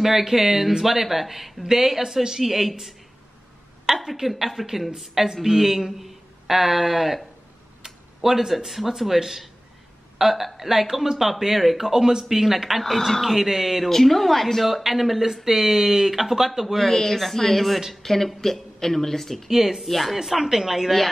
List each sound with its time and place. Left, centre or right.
0.0 s speech: centre
1.6 s speech: centre
2.4 s speech: centre
3.8 s a woman's voice: centre
11.9 s speech: centre
12.8 s speech: centre
13.8 s speech: centre
16.7 s speech: centre
19.5 s speech: centre
19.9 s speech: centre
20.4 s speech: centre